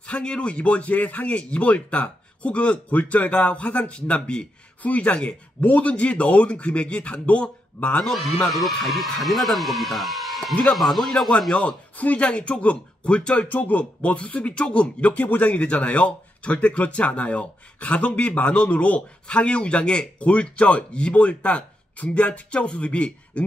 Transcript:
상해로 입원 시에 상해 입원일당 혹은 골절과 화상 진단비, 후유장해 뭐든지 넣은 금액이 단돈 10,000원 미만으로 가입이 가능하다는 겁니다. 우리가 10,000원이라고 하면 후유장해 조금, 골절 조금, 뭐 수술비 조금 이렇게 보장이 되잖아요. 절대 그렇지 않아요. 가성비 10,000원으로 상해 후유장해, 골절, 입원일당, 중대한 특정 수술비,